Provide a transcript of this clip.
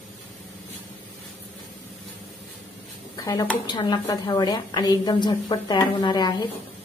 खायला खूप छान लागतात ह्या वड्या आणि एकदम झटपट तयार होणाऱ्या आहेत.